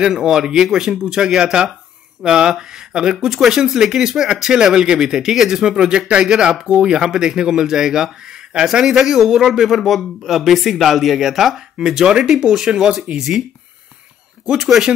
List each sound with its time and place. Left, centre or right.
0.0 s speech: centre